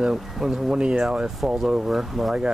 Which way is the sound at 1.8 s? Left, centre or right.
Centre.